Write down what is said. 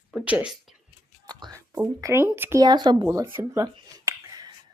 По-чеськи. По-українськи я забулася вже.